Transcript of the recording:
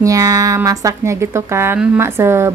Masaknya gitu kan. Mak.